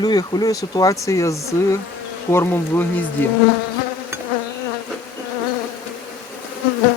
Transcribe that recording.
Хвилює ситуація з кормом в гнізді.